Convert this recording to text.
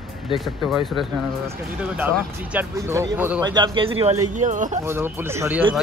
देख सकते हो भाई सुरेश रैना का। पंजाब केसरी वाले की है वो। देखो पुलिस खड़ी है भाई।